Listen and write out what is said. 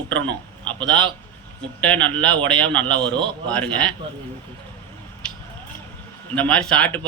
விட்டுறணும். அப்போ தான் முட்டை நல்லா உடையாம நல்லா வரும். பாருங்கள், இந்த மாதிரி சாப்பிட்டு.